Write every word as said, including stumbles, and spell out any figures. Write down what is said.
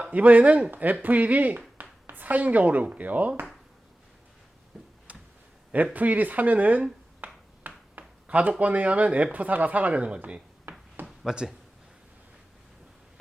이번에는 에프일이 사인 경우를 볼게요. 에프일이 사면은 가조건에 의하면 에프사가 사가 되는 거지. 맞지?